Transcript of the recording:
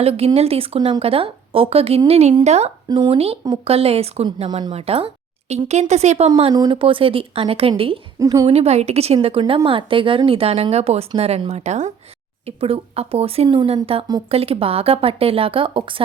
4 గిన్నెలు తీసుకున్నాం కదా, ఒక గిన్నె నిండా నూనె ముక్కల్లో వేసుకుంటున్నాం అనమాట. ఇంకెంతసేపు అమ్మా నూనె పోసేది అనకండి, నూనె బయటికి చిందకుండా మా అత్తయ్య గారు నిదానంగా పోస్తున్నారనమాట. ఇప్పుడు ఆ పోసిన నూనెంతా ముక్కలకి బాగా పట్టేలాగా ఒకసారి.